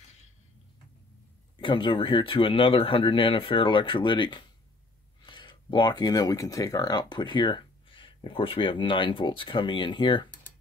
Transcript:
It comes over here to another 100 nanofarad electrolytic blocking, and then we can take our output here. And of course, we have 9 volts coming in here.